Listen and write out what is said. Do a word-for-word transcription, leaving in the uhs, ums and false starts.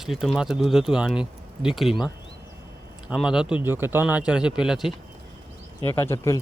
Litre માથે દૂધ હતું આની દીકરીમાં. આમાં તો હતું જ, જો કે ત્રણ આચર છે પહેલાંથી, એક આચર ફેલ.